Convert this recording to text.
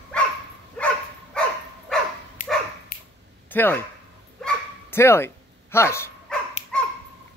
Tilly. Tilly, hush.